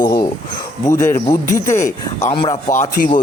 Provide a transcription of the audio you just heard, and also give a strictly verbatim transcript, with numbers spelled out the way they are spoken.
বুধের বুদ্ধিতে আমরা পার্থিব।